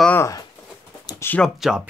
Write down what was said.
실업자,